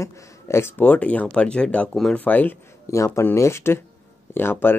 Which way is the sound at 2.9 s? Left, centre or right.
Left.